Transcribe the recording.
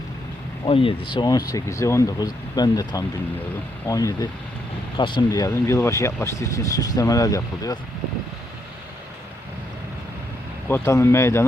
17'si, 18'i, 19'u ben de tam bilmiyorum. 17 Kasım diyelim. Yılbaşı yaklaştığı için süslemeler yapılıyor. Kota'nın meydanı.